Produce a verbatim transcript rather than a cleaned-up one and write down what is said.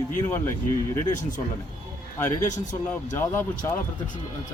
దీనివల్ల, ఈ రేడియేషన్స్ వల్లనే. ఆ రేడియేషన్స్ వల్ల దాదాపు చాలా ప్రత్యక్ష.